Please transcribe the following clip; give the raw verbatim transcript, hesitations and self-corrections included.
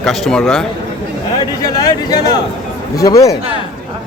কাস্টমাররা হিসাবে।